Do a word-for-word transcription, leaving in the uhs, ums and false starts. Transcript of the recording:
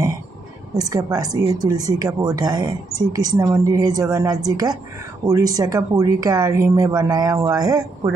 उसके पास ये तुलसी का पौधा है। श्री कृष्ण मंदिर है जगन्नाथ जी का, उड़ीसा का पुरी का आरी में बनाया हुआ है पूरा।